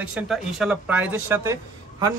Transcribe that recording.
কালেকশনটা ইনশাআল্লাহ প্রাইজের সাথে।